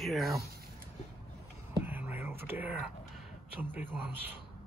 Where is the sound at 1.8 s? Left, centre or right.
Centre.